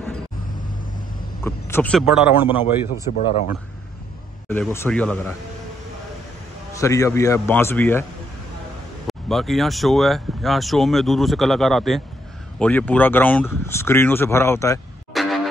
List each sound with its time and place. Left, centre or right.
1.4 s speech: centre
3.2 s speech: centre
4.5 s speech: centre
6.7 s a man's voice: centre
9.0 s speech: centre